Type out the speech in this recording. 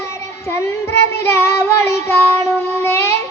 ചന്ദ്രനിലാവളി കാണുന്നേ.